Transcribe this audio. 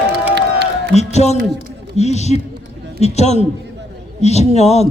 2020년.